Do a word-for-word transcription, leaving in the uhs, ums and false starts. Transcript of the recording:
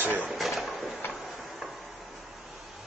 Sí.